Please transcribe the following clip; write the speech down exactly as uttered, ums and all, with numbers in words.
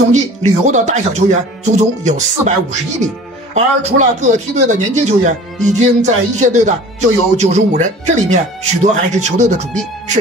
总计旅欧的大小球员足足有四百五十一名，而除了各梯队的年轻球员，已经在一线队的就有九十五人，这里面许多还是球队的主力。甚。